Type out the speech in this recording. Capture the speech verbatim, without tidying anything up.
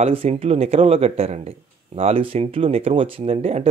నాలుగు సెంట్లు నికరంలో కట్టారండి. నాలుగు సెంట్లు నికరం వచ్చిందండి. అంటే.